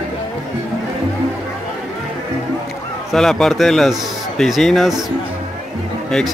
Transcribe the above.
Esta es la parte de las piscinas.